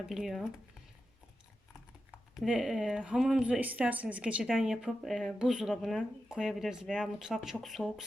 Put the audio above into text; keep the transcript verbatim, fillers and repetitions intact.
Ve e, hamurumuzu isterseniz geceden yapıp e, buzdolabına koyabiliriz veya mutfak çok soğuk.